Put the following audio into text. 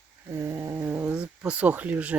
Посохлі вже.